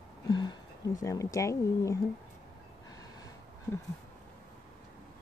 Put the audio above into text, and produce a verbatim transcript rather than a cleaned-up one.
Sao mà cháy như vậy hả?